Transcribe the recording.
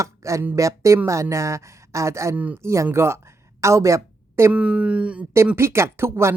อันแบบเต็มอันนะ อันอิหยังก็เอาแบบเต็มพิกัดทุกวัน